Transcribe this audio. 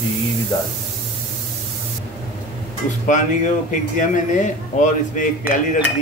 भीगी हुई दाल। उस पानी को फेंक दिया मैंने और इसमें एक प्याली रख दी।